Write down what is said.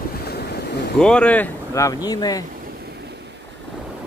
Горы, равнины.